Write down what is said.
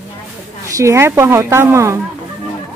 Xì hai bộ hậu tao mà.